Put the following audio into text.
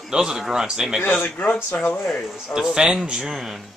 Those are the grunts. They make those. The grunts are hilarious. The Fenjun.